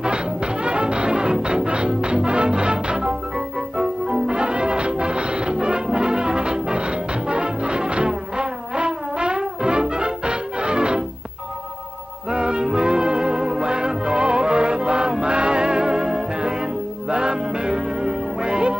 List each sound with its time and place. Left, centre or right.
0.0 s music: right
12.3 s music: right